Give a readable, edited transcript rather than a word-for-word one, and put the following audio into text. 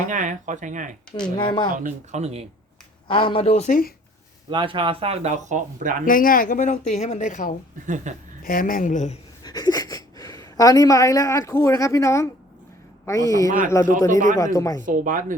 ง่ายนะเขาใช้ง่าย ง่ายมาก เขาหนึ่งเขาหนึ่งเอง มาดูซิ ราชาซากดาวเคราะห์บรัน ง่ายๆ ก็ไม่ต้องตีให้มันได้เขา แพ้แม่งเลย อันนี้มาอีกแล้ว art คู่นะครับพี่น้องไม่เราดูตัวนี้ดีกว่าตัวใหม่ Soul Blast หนึ่ง